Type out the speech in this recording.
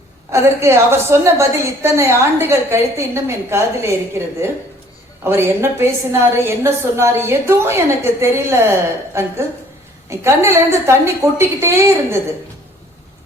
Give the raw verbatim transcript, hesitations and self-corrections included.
அதற்கு அவர் சொன்ன பதில் இத்தனை ஆண்டுகள் கழித்து இன்னும் என் காதிலே இருக்கிறது. அவர் என்ன பேசினாரு, என்ன சொன்னாரு, எதுவும் எனக்கு தெரியல அங்கிள். என் கண்ணுல இருந்து தண்ணி கொட்டிக்கிட்டே இருந்தது.